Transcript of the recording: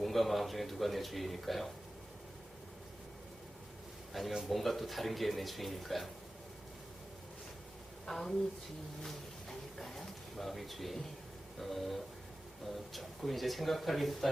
몸과 마음 중에 누가 내 주인일까요? 아니면 뭔가 또 다른 게 내 주인일까요? 마음이 주인이 아닐까요? 마음이 주인. 네. 조금 이제 생각하기.